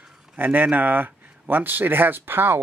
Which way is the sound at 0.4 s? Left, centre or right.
Right.